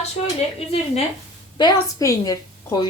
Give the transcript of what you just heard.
Şöyle üzerine beyaz peynir koydum.